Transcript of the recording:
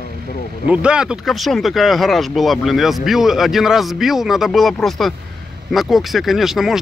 дорогу. Ну да, тут ковшом такая гараж была, блин. Я сбил, один раз сбил, надо было просто на коксе, конечно, можно.